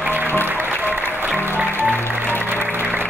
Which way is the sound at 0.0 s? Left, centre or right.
Right.